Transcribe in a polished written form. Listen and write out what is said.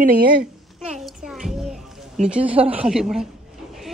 नहीं है, नहीं चाहिए। नीचे से सारा खाली पड़ा है।